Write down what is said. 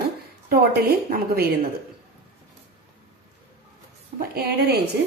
Totally നമുക്ക് വരുന്നത്. അപ്പോൾ 7.5 ഇഞ്ച്.